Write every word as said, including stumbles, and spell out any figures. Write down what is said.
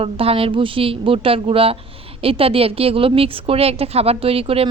ধানের ভুসি, ভুট্টার গুঁড়া ইত্যাদি আর কি, এগুলো মিক্স করে একটা খাবার তৈরি করে।